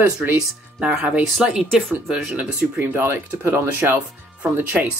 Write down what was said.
First release now have a slightly different version of the Supreme Dalek to put on the shelf from the Chase.